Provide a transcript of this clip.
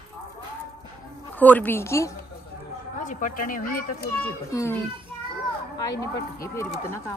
होर भी की। हाँ जी, पटने हुई तो थोड़ी जी पटकी। आई नहीं पटकी, फिर भी इतना काम।